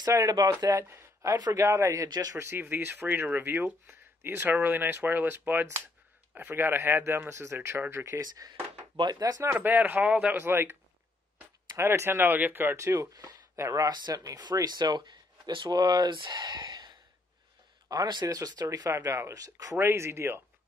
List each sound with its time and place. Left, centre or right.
0.0 s speech: right
0.8 s a sound: right
1.6 s speech: right
2.0 s speech: right
2.3 s speech: right
8.4 s speech: right
8.9 s speech: right
9.4 s speech: right
12.8 s speech: right
13.8 s speech: right
17.8 s speech: right
19.0 s speech: right
19.8 s speech: right